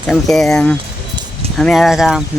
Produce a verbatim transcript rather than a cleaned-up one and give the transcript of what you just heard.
કેમ કે અમે આવ્યા હતા.